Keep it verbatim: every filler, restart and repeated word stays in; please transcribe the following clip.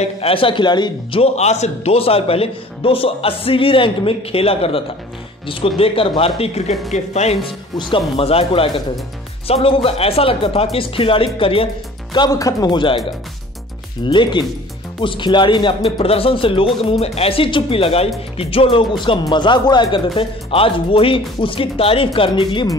एक ऐसा खिलाड़ी जो आज से दो साल पहले दो सौ अस्सीवीं रैंक में खेला करता था, जिसको देखकर भारतीय क्रिकेट के फैंस उसका मजाक उड़ाया करते थे। सब लोगों को ऐसा लगता था कि इस खिलाड़ी का करियर कब खत्म हो जाएगा, लेकिन उस खिलाड़ी ने अपने प्रदर्शन से लोगों के मुंह में ऐसी चुप्पी लगाई कि जो लोग उसका मजाक उड़ाया करते थे आज वही उसकी तारीफ करने के लिए।